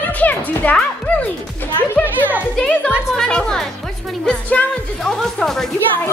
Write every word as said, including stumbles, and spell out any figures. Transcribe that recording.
You can't do that, really. Yeah, you can't do that. The day is almost over. We're twenty-one. We're twenty-one. This challenge is almost over. You yeah, guys.